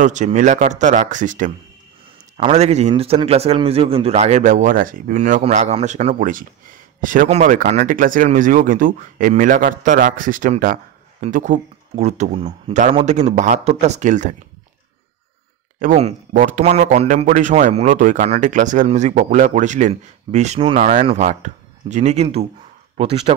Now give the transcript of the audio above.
হচ্ছে মেলাকার্তা রাগ সিস্টেম। আমরা দেখেছি হিন্দুস্তানি ক্লাসিক্যাল মিউজিকও কিন্তু রাগের ব্যবহার আছে, বিভিন্ন রকম রাগ আমরা সেখানেও পড়েছি। সেরকমভাবে কার্নাটিক ক্লাসিক্যাল মিউজিকও কিন্তু এই মেলাকার্তা রাগ সিস্টেমটা কিন্তু খুব গুরুত্বপূর্ণ, যার মধ্যে কিন্তু 72টা স্কেল থাকে। এবং বর্তমান বা কন্টেম্পোরারি সময়ে মূলত এই কার্নাটিক classical music popular করেছিলেন বিষ্ণু নারায়ণ ভাট, যিনি কিন্তু প্রতিষ্ঠা।